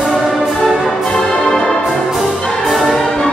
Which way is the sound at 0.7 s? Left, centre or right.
Centre.